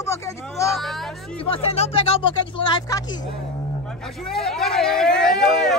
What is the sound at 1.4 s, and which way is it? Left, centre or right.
Speech, centre.